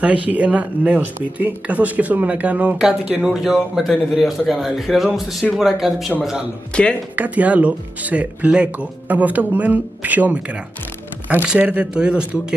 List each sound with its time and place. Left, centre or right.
0.0 s a man's voice: centre
6.7 s speech: centre
7.2 s speech: centre
11.4 s speech: centre